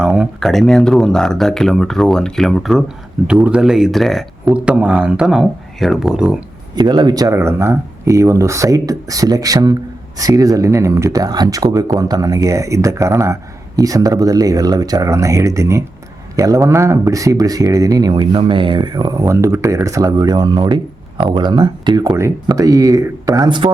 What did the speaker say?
ನಾವು ಕಡಿಮೆ ಅಂದರೂ ಒಂದು ಅರ್ಧ ಕಿಲೋಮೀಟ್ರು, 1 ಕಿಲೋಮೀಟ್ರು ದೂರದಲ್ಲೇ ಇದ್ದರೆ ಉತ್ತಮ ಅಂತ ನಾವು ಹೇಳ್ಬೋದು. ಇವೆಲ್ಲ ವಿಚಾರಗಳನ್ನು ಈ ಒಂದು ಸೈಟ್ ಸಿಲೆಕ್ಷನ್ ಸೀರೀಸಲ್ಲಿನೇ ನಿಮ್ಮ ಜೊತೆ ಹಂಚ್ಕೋಬೇಕು ಅಂತ ನನಗೆ ಇದ್ದ ಕಾರಣ ಈ ಸಂದರ್ಭದಲ್ಲೇ ಇವೆಲ್ಲ ವಿಚಾರಗಳನ್ನು ಹೇಳಿದ್ದೀನಿ. ಎಲ್ಲವನ್ನ ಬಿಡಿಸಿ ಬಿಡಿಸಿ ಹೇಳಿದ್ದೀನಿ. ನೀವು ಇನ್ನೊಮ್ಮೆ ಒಂದು ಬಿಟ್ಟು ಎರಡು ಸಲ ವಿಡಿಯೋವನ್ನು ನೋಡಿ ಅವುಗಳನ್ನು ತಿಳ್ಕೊಳ್ಳಿ. ಮತ್ತು ಈ ಟ್ರಾನ್ಸ್ಫಾರ್ಮರ್.